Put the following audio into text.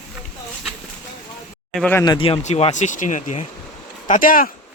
हे बघा नदी आमची वाशिष्ठी नदी आहे. तात्या.